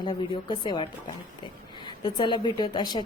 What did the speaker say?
Video कसे वाटत आहेत ते. तर चला भेटूयात अशा.